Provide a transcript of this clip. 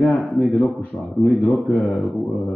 Nu e deloc ușoară, nu e deloc.